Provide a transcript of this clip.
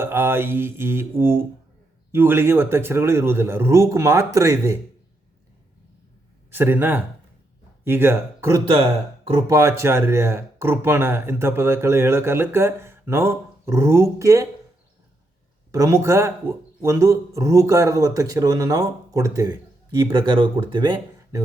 ಆ, ಇ, ಈ, ಉ ಇವುಗಳಿಗೆ ಒತ್ತಕ್ಷರಗಳು ಇರುವುದಿಲ್ಲ. ರೂಕ್ ಮಾತ್ರ ಇದೆ, ಸರಿನಾ? ಈಗ ಕೃತ, ಕೃಪಾಚಾರ್ಯ, ಕೃಪಣ ಇಂಥ ಪದಗಳು ಹೇಳೋ ಕಾಲಕ್ಕೆ ನಾವು ರೂಕೆ ಪ್ರಮುಖ ಒಂದು ರೂಕಾರದ ಒತ್ತಕ್ಷರವನ್ನು ನಾವು ಕೊಡ್ತೇವೆ. ಈ ಪ್ರಕಾರವಾಗಿ ಕೊಡ್ತೇವೆ. ನೀವು.